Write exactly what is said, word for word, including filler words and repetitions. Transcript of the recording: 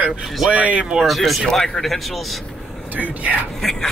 Way more official. Did you see my credentials? Dude, yeah.